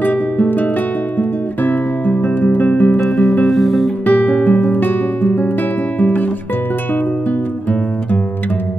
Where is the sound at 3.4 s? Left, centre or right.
Centre.